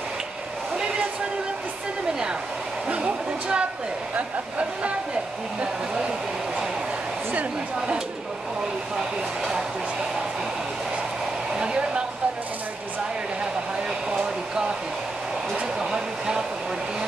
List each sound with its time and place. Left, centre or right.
2.9 s speech: right
7.3 s speech: right
11.5 s hair dryer: centre
14.1 s hair dryer: centre
15.8 s a sound: centre